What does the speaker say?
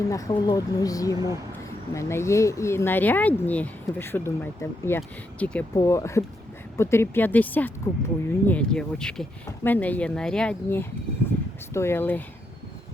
На холодну зиму. У мене є і нарядні. Ви що думаєте, я тільки по 3,50 купую? Ні, дівчатки. У мене є нарядні, стояли.